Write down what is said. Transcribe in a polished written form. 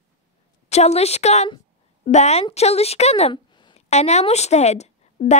Çalışkan. Ben çalışkanım. أنا مجتهد.